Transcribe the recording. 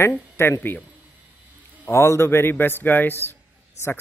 And 10 PM. All the very best, guys.